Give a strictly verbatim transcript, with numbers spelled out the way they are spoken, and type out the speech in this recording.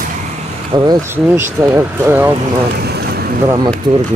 Reći ništa jer to je odmah dramaturgija.